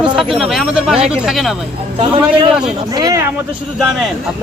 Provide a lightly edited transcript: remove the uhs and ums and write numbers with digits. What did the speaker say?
না ভাই, আমাদের বাসায় কেউ থাকে না ভাই, আমাদের শুধু জানেন।